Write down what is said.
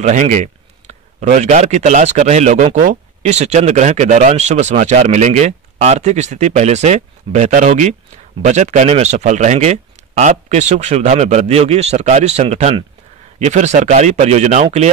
रहेंगे। रोजगार की तलाश कर रहे लोगों को इस चंद्र ग्रहण के दौरान शुभ समाचार मिलेंगे। आर्थिक स्थिति पहले से बेहतर होगी। बचत करने में सफल रहेंगे। आपके सुख सुविधा में वृद्धि होगी। सरकारी संगठन या फिर सरकारी परियोजनाओं के लिए।